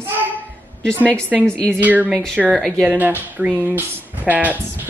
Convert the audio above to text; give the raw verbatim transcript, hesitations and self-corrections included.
Just makes things easier, make sure I get enough greens, fats,